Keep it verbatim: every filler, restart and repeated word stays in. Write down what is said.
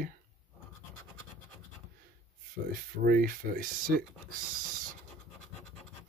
thirty-three, thirty-six.